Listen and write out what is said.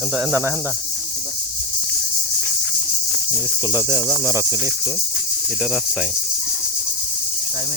এন্দা না হেন্দা স্কুলটা দেওয়া যায়, মেরাতুলি স্কুল, এটা রাস্তায়।